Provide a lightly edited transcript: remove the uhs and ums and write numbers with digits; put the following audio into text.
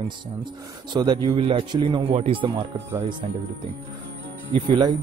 Stamps, so that you will actually know what is the market price and everything. If you like